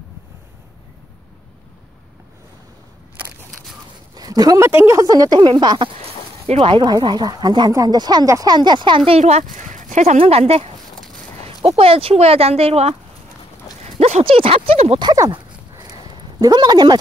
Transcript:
너 엄마 땡겼어, 너 때문에, 임마. 이리 와, 이리 와, 이리 와, 이리 와. 안 돼, 안 돼, 안 돼. 새 안 돼, 새 안 돼, 새 안 돼, 이리 와. 새 잡는 거 안 돼. 꼬꼬야, 친구야, 안 돼, 이리 와. 너 솔직히 잡지도 못하잖아. 너 엄마가 내 말.